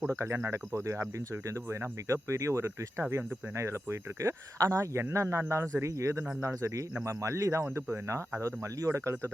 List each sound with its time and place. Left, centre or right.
0.1 s speech: right